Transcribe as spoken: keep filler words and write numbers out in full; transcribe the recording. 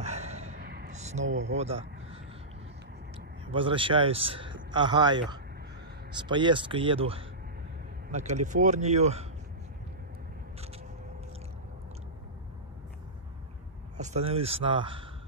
С Нового года. Возвращаюсь в Огайо. С поездки еду на Калифорнию. Остановились на